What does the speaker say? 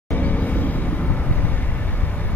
(no speech)